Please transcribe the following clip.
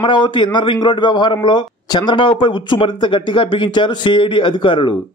Amaravati inner ring road వ్యవహారంలో చంద్రబాబుపై ఉచ్చు మరింత గట్టిగా బిగించారు సిఐడి అధికారులు.